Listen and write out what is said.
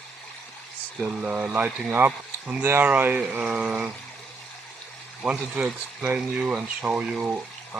Still lighting up. And there I wanted to explain you and show you.